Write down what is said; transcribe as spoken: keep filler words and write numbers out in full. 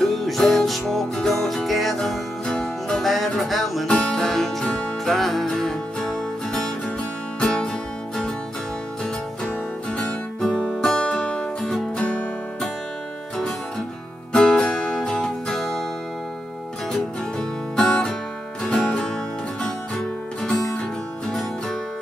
Booze and smoking go together, no matter how many times you try.